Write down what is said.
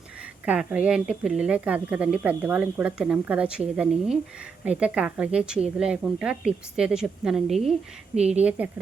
కాకరకాయ అంటే పిల్లలే కాదు కదండి, పెద్దవాళ్ళని కూడా తినం కదా చేదని. అయితే కాకరకాయ చేదు లేకుండా టిప్స్ అయితే చెప్తున్నానండి. వీడియో అయితే ఎక్కడ.